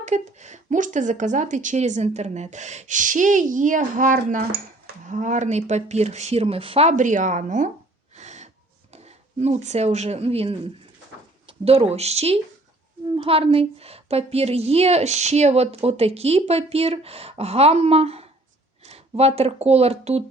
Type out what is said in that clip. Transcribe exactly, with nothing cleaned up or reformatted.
Можете заказати через інтернет. Ще є гарна, гарний папір фірми Fabriano. Ну, це вже, ну, він дорожчий, гарний папір. Є ще от отакий папір Гамма Watercolor. Тут.